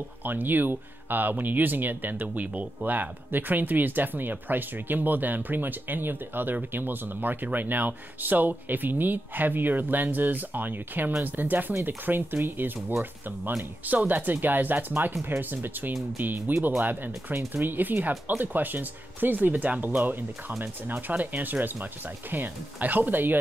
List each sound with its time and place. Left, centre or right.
0.2 s speech: right
13.8 s speech: right